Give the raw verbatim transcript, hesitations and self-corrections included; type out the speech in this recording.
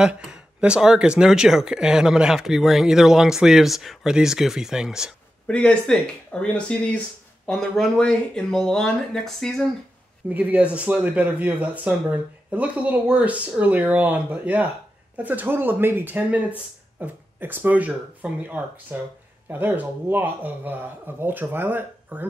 This arc is no joke, and I'm gonna have to be wearing either long sleeves or these goofy things. What do you guys think? Are we gonna see these on the runway in Milan next season? Let me give you guys a slightly better view of that sunburn. It looked a little worse earlier on, but yeah, that's a total of maybe ten minutes of exposure from the arc. So yeah, there's a lot of, uh, of ultraviolet or